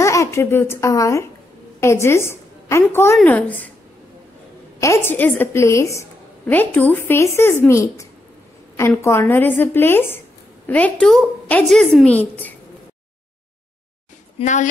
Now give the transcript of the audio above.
Attributes are edges and corners. Edge is a place where two faces meet and corner is a place where two edges meet. Now